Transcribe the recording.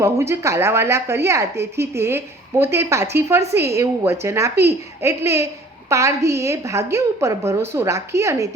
બહુ જ કાલાવાલા કર્યા, તેથી તે પોતે પાછી ફરશે એવું વચન આપી. એટલે પારધીએ ભાગ્ય ઉપર ભરોસો રાખી અને.